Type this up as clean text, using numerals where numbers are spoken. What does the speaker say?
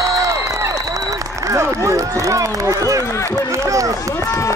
Number 12, Braylon Quinney on the reception.